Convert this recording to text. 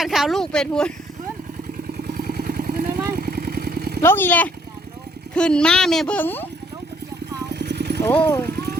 ข่าวลูกเป็นผู้ ลงอีกเลย ขึ้นมาแม่เบิง โอ้ย